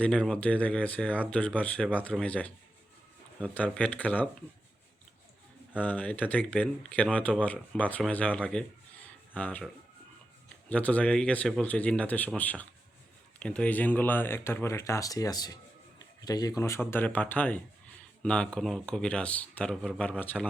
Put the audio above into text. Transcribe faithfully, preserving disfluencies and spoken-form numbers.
দিনের মধ্যে দেখা গেছে আট দশ বার সে বাথরুমে যায়, তার পেট খারাপ। এটা দেখবেন কেন এতবার বাথরুমে যাওয়া লাগে। আর যত জায়গায় গেছে বলছে জিন্নাতের সমস্যা, কিন্তু এই জিনগুলা একটার পর একটা আসতেই আছে। এটা কি কোনো সর্দারে পাঠায় না কোনো কবিরাজ তার উপর বারবার চালান?